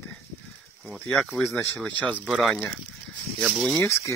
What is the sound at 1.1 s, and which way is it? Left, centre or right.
Speech, centre.